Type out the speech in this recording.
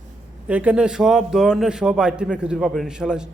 এখানে সব ধরনের সব আইটেমের খেজুর পাবেন ইনশাল্লাহ।